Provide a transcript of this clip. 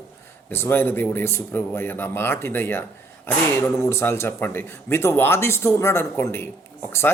నిజమైన దేవుడు యేసు ప్రభు అయ్యా, నా మాటినయ్యా అని 2-3 సార్లు చెప్పండి. మీతో వాదిస్తూ ఉన్నాడు అనుకోండి, ఒకసారి.